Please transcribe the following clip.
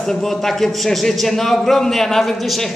To było takie przeżycie, no ogromne. Ja nawet dzisiaj